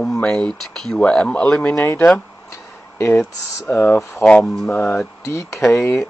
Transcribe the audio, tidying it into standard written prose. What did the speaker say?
Homemade QRM eliminator. It's from DK.